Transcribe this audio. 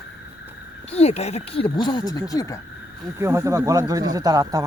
কি এটা? এটা কি? এটা বোঝা যাচ্ছে না, কি ওটা? কেউ হয়তো বা গলা ধরে দিয়েছে, তার আত্মা।